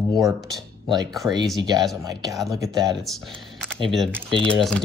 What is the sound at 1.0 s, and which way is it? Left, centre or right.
Speech, centre.